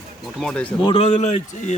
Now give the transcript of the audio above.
మొట్టమొదటి 3 రోజుల్లో ఇచ్చి.